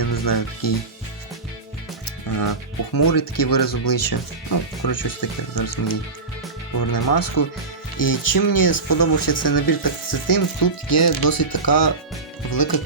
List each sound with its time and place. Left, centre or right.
0.0 s speech: left
2.3 s speech: left